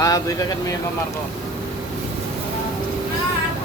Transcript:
হ্যাঁ, দুই প্যাকেট মেয়ে মারবো।